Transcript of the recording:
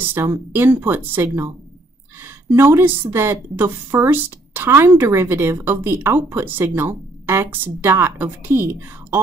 System input signal. Notice that the first time derivative of the output signal, x dot of t,